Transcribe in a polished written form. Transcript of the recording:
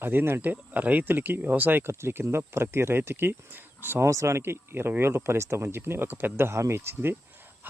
అదేంటంటే రైతులకి వ్యవసాయ ఖర్చుల కింద ప్రతి రైతుకి సంవత్సరానికి 20,000 రూపాయలు ఇస్తామని చెప్పి ఒక పెద్ద హామీ ఇచ్చింది.